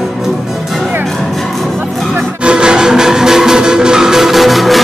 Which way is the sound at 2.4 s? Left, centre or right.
Centre.